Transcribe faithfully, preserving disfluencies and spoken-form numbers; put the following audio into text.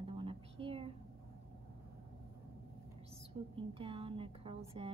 Another one up here. They're swooping down, it curls in.